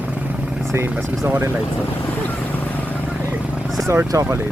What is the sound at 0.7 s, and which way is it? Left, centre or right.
Speech, right.